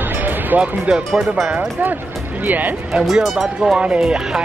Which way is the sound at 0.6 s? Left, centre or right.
Centre.